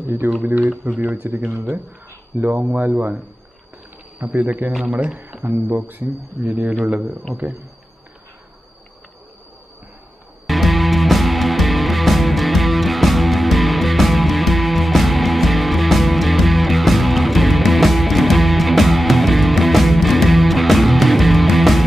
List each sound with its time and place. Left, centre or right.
0.2 s speech: right
4.2 s speech: right
4.6 s speech: centre
4.9 s speech: right
5.4 s speech: right
10.4 s music: centre